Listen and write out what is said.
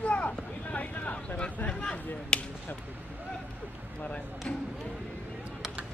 ᱢᱟᱨᱟᱝ᱾